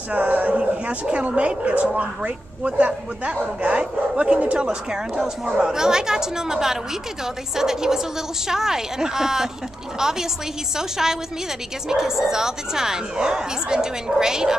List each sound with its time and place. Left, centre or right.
0.1 s speech: right; by 14.6 s centre